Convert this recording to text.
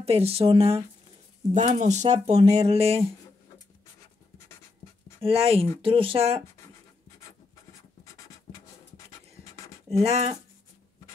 Persona vamos a ponerle la intrusa, la